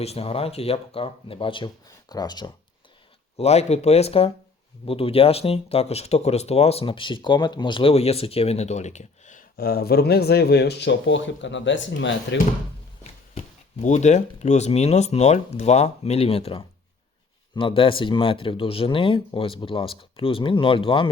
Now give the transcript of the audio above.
Гарантію я поки не бачив кращого. Лайк, підписка, буду вдячний. Також, хто користувався, напишіть комент, можливо, є суттєві недоліки. Виробник заявив, що похибка на 10 метрів буде плюс-мінус 0,2 мм. На 10 метрів довжини, ось, будь ласка, плюс-мінус 0,2.